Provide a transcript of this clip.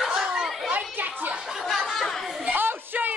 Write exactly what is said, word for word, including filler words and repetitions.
I get you. Oh, Shay.